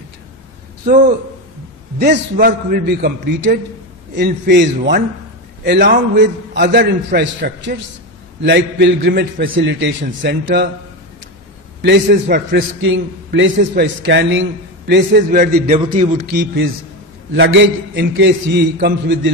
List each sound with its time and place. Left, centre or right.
0.8 s a man's voice: right
11.8 s a man's voice: right